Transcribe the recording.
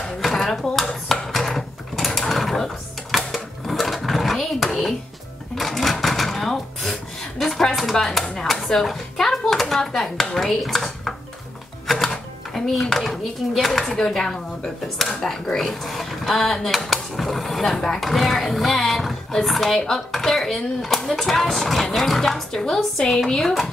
Maybe catapult. Whoops. Maybe. I don't know. No. I'm just pressing buttons now. So catapult's not that great. I mean, you can get it to go down a little bit, but it's not that great. And then of course you put them back there. And then let's say, oh, they're in the trash can. They're in the dumpster. We'll save you.